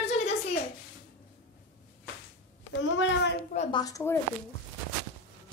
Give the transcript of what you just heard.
চলে যাচ্ছে মোবাইল আমার পুরো বাস্ট করে দেবো।